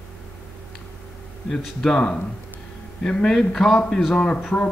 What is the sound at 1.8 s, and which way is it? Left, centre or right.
A man's voice, centre.